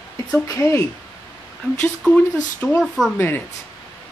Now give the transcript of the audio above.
It's okay. I'm just going to the store for a minute.